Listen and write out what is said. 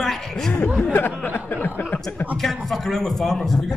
You can't fuck around with farmers. If you're